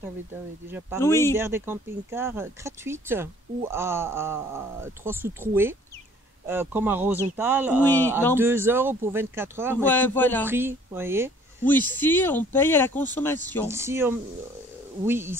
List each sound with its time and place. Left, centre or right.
0.7 s speech: centre
0.9 s speech: centre
1.3 s a man's voice: centre
7.8 s speech: centre
8.4 s speech: centre
9.8 s a man's voice: centre
10.4 s speech: centre
11.9 s speech: centre
13.7 s speech: centre